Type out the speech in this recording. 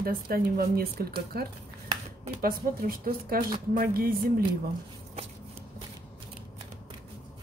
Достанем вам несколько карт и посмотрим, что скажет магия Земли вам.